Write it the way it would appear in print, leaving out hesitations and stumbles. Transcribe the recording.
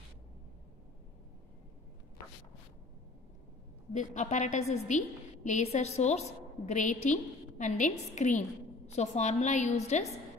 The apparatus is the laser source, grating and then screen. So formula used is